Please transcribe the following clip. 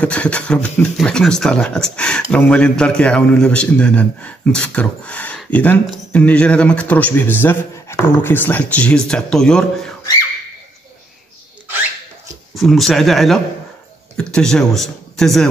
كتهرب من بعض المصطلحات، راهم مالين الدار كيعاونونا باش اننا نتفكروا. إذا النيجر هذا ما كثروش به بزاف، حتى هو كيصلح للتجهيز تاع الطيور في المساعدة على التزاوج.